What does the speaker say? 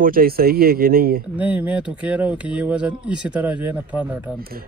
ऊंचाई सही है कि नहीं है? नहीं, मैं तो कह रहा हूँ कि ये वजन इसी तरह जो है ना 15 टन थे।